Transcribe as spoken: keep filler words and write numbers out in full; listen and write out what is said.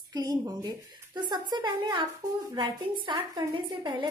Clean होंगे। तो सबसे पहले आपको राइटिंग स्टार्ट करने से पहले।